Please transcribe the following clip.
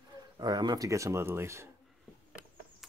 All right, I'm gonna have to get some other lace.